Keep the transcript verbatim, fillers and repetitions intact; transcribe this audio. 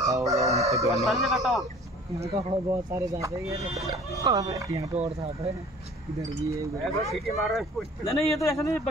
होगा उनको दोनों। यहाँ का बहुत सारे सांप है यार, यहाँ पे और सांप है, इधर भी है, उधर भी। नहीं नहीं, ये तो ऐसा नहीं।